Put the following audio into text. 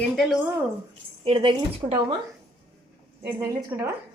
గంటలు ఇక్కడ తగిలించుకుంటావమ్మా, ఇక్కడ తగిలించుకుంటావా?